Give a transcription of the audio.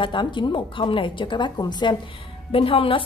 8910 này cho các bác cùng xem. Bên hông nó.